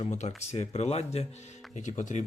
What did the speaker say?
Так, всі приладдя, які потрібні.